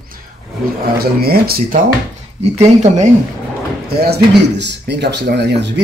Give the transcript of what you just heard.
Os alimentos e tal. E tem também as bebidas. Vem cá pra você dar uma olhadinha nas bebidas.